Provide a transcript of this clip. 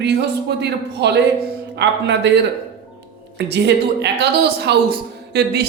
বৃহস্পতির ফলে আপনাদের যেহেতু একাদশ হাউস এর।